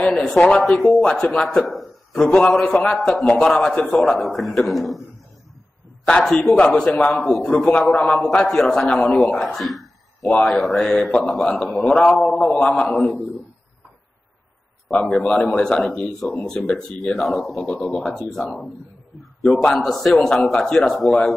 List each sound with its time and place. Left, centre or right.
0.0 s speech: centre
0.4 s a man's voice: centre
2.1 s a man's voice: centre
4.0 s speech: centre
6.2 s speech: centre
6.5 s a man's voice: centre
10.2 s a man's voice: centre
11.4 s a man's voice: centre
14.9 s a man's voice: centre
19.8 s speech: centre